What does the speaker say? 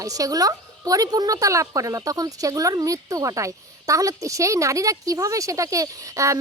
সেগুলো পরিপূর্ণতা লাভ করে না, তখন সেগুলোর মৃত্যু ঘটায়। তাহলে সেই নারীরা কিভাবে সেটাকে